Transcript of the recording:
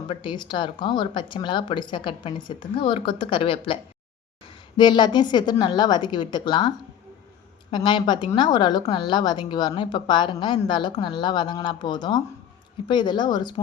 ரொம்ப டேஸ்ட்டாக இருக்கும். ஒரு பச்சை மிளகாய் பொடிசாக கட் பண்ணி சேர்த்துங்க. ஒரு கொத்து கருவேப்பிலை. இது எல்லாத்தையும் சேர்த்து நல்லா வதக்கி விட்டுக்கலாம். வெங்காயம் பார்த்திங்கன்னா ஓரளவுக்கு நல்லா வதங்கி வரணும். இப்போ பாருங்கள், இந்த அளவுக்கு நல்லா வதங்கினா போதும். இப்போ இதில் ஒரு ஸ்பூன்.